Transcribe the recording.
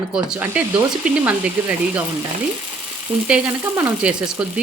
అనుకోవచ్చు. అంటే దోశ పిండి మన దగ్గర రెడీగా ఉండాలి. ఉంటే కనుక మనం చేసేసుకో.